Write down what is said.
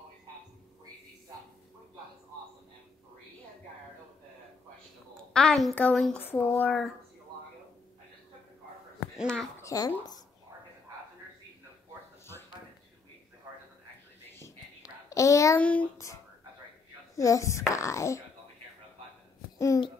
I'm going for napkins. And this guy.